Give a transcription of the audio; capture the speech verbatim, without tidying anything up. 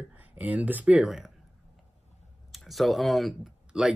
in the spirit realm. So, um, like.